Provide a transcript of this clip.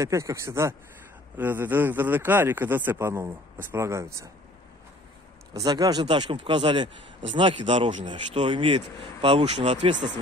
Опять, как всегда, РДК или КДЦ по-новому располагаются. Загаженным тачкам показали знаки дорожные, что имеет повышенную ответственность.